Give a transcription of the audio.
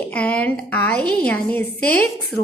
and I यानी 6।